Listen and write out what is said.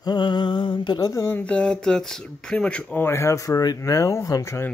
But other than that, that's pretty much all I have for right now. I'm trying